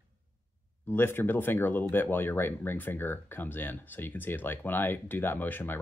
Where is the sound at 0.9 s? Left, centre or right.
Left.